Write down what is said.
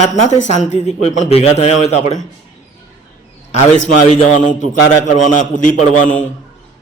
વાત ના થઈ શાંતિથી? કોઈ પણ ભેગા થયા હોય તો આપણે આવેશમાં આવી જવાનું, તુકારા કરવાના, કૂદી પડવાનું.